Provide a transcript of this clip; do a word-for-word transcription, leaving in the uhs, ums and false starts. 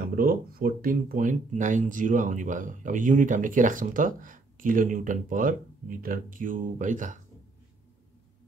हाम्रो fourteen point nine zero आउने भयो। अब युनिट हामीले के राख्छौँ त? Kilo newton per meter cube है त।